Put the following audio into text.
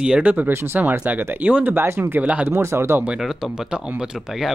ಎರಡು ಪ್ರಿಪರೇಷನ್ಸ್ ಮಾಡಿಸಲಾಗುತ್ತೆ. ಈ ಒಂದು ಬ್ಯಾಚ್ ನಿಮ್ಗೆ ಕೇವಲ 13,999 ರೂಪಾಯಿಗೆ.